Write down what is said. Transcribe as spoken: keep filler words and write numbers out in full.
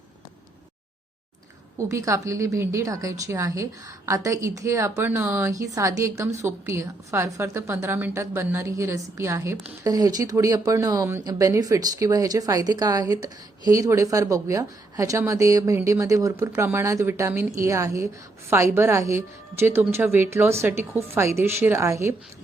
उभी कापलेली भेंडी टाकायची आहे. आता इथे आपण ही साधी एकदम सोपी, फार फार तर पंधरा मिनिटात बनणारी ही रेसिपी आहे. तर ह्याची थोडी आपण बेनिफिट्स किंवा ह्याचे फायदे काय आहेत हेही थोडेफार बघूया. ह्याच्यामध्ये भेंडीमध्ये भरपूर प्रमाणात विटॅमिन ए आहे, फायबर आहे, जे तुमच्या वेट लॉससाठी खूप फायदेशीर आहे.